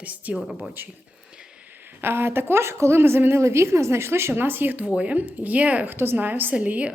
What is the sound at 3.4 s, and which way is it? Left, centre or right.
Speech, right.